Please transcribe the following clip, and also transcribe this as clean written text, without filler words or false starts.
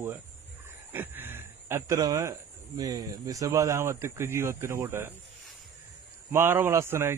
ඇත්තටම මේ සබා දහමත් එක්ක ජීවත් වෙනකොට මාරම ලස්සනයි.